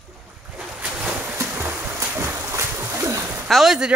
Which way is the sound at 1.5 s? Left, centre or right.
Right.